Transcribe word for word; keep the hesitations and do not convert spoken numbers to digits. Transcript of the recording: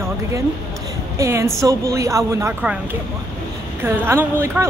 Dog again. And soberly, I will not cry on camera because I don't really cry.